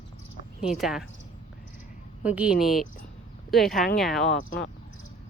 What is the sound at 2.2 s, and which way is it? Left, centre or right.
Speech, centre.